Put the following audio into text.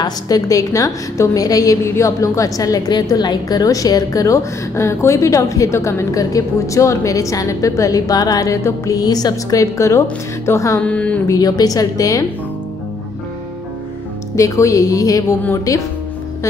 Last तक देखना। तो मेरा ये वीडियो आप लोगों को अच्छा लग रहा है तो लाइक करो, शेयर करो, कोई भी डाउट है तो कमेंट करके पूछो। और मेरे चैनल पे पहली बार आ रहे हो तो प्लीज़ सब्सक्राइब करो। तो हम वीडियो पे चलते हैं। देखो यही है वो मोटिव।